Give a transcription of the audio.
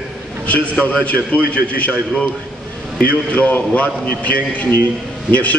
Wszystko, słuchajcie, pójdzie dzisiaj w ruch. I jutro ładni, piękni, nie wszyscy.